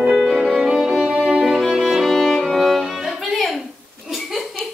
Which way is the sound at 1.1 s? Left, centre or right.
Centre.